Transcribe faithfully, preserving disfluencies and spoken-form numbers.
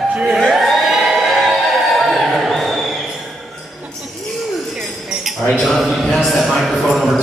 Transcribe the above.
All right, John, if you pass that microphone over.